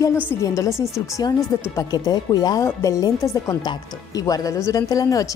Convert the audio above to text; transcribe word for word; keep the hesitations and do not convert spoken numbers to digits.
Siguiendo las instrucciones de tu paquete de cuidado de lentes de contacto y guárdalos durante la noche.